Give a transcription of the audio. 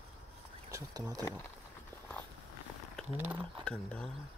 ちょっと待てよ。どうなってんだ？